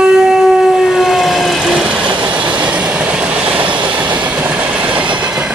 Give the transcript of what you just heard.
(no speech)